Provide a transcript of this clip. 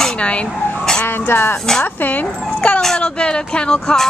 Canine. And Muffin, he's got a little bit of kennel cough.